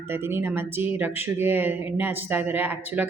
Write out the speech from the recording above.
ಇದ್ದೀನಿ. ನಮ್ಮ ಅಜ್ಜಿ ರಕ್ಷುಗೆ ಎಣ್ಣೆ ಹಚ್ತಾ ಇದ್ದಾರೆ. ಆ್ಯಕ್ಚುಲಾಗಿ.